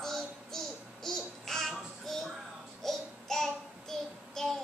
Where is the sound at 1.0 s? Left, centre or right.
Centre.